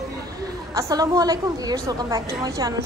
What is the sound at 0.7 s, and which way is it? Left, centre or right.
A woman's voice, centre.